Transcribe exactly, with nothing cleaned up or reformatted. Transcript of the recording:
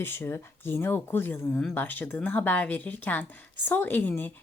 Yeni okul yılının başladığını haber verirken sol elini